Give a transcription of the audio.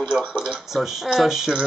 Udział sobie. Coś się.